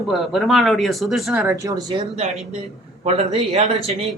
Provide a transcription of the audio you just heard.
பெருமாளுடைய சுதர்சன ரட்சியோடு சேர்ந்து அணிந்து கொள்வது ஏழரை சனி.